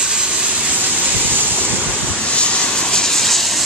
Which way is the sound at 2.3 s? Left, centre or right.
Left.